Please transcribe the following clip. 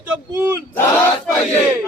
तो पूल झालाच पाहिजे.